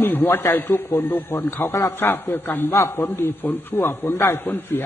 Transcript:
มีหัวใจทุกคนทุกคนเขาก็รับทราบด้วยกันว่าผลดีผลชั่วผลได้ผลเสีย